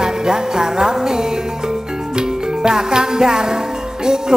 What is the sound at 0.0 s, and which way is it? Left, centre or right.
Music, centre.